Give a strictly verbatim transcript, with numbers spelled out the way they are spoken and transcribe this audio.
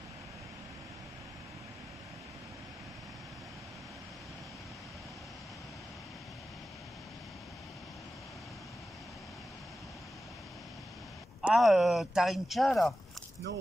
Ah, euh, Tarincha, là? No.